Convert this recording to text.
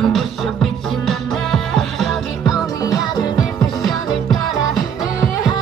부셔 빛이 나네. 저기 언니 아들 내 패션을 따라하네.